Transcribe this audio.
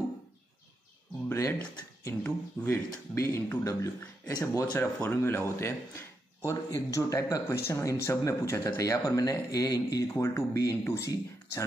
Breadth into width, B into W, ऐसे बहुत सारे फॉर्मूला होते हैं। और एक जो टाइप का क्वेश्चन इन सब में पूछा जाता है, यहाँ पर मैंने A equal to B into C।